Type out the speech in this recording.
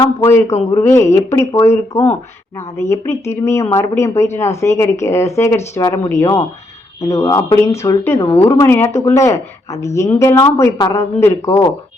போயிருக்கும் குருவே, எப்படி போயிருக்கும், நான் அதை எப்படி திரும்பியும் மறுபடியும் போயிட்டு நான் சேகரிச்சுட்டு வர முடியும் அந்த அப்படின்னு சொல்லிட்டு இந்த ஒரு மணி நேரத்துக்குள்ளே அது எங்கெல்லாம் போய் பறந்துருக்கோ.